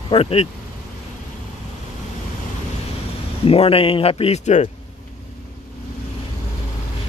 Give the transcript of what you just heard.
Morning. Morning. Happy Easter.